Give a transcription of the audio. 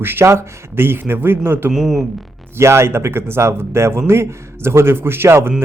Кущах, де їх не видно, тому я, наприклад, не знав, де вони, заходив в куща, вони.